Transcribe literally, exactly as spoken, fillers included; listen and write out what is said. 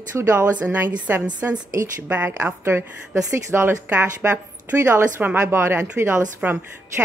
two dollars and ninety-seven cents each bag after the six dollars cash back, three dollars from Ibotta and three dollars from Check.